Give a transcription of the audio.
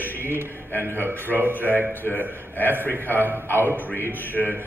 She and her project Africa Outreach.